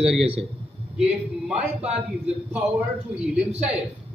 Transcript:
जरिए से। Gave my body the power to heal himself.